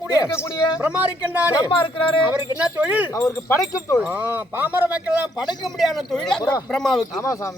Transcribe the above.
இருக்கக்கூடிய பிரம்மா இருக்கின்றாரே. பிரம்மா இருக்கிறாரே. அவருக்கு என்ன தொழில்? அவருக்கு படைக்கும் தொழில். பாமர மக்கள் படைக்க முடியாத தொழில் அந்த பிரம்மாவுக்கு. ஆமா சாமி.